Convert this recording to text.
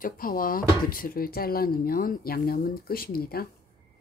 쪽파와 부추를 잘라 넣으면 양념은 끝입니다.